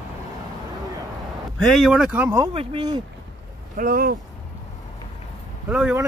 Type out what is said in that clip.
Hey, you wanna come home with me? Hello? Hello, you wanna